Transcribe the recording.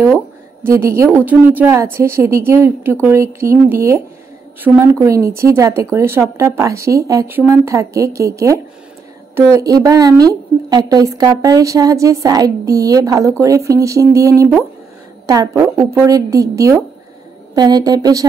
যেদিকে উঁচু নিচু আছে সেদিকেও একটু করে ক্রিম দিয়ে সমান করে নিচ্ছি, যাতে করে সবটা পাশেই এক সমান থাকে কেকের। তো এবার আমি একটা স্ক্র্যাপারের সাহায্যে সাইড দিয়ে ভালো করে ফিনিশিং দিয়ে নিব। তারপর উপরের দিক দিয়েও প্যালেট টাইপের।